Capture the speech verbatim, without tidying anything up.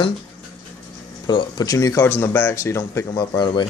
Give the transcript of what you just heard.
Put, put your new cards in the back so you don't pick them up right away.